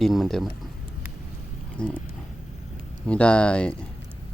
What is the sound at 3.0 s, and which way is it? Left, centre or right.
Speech, centre.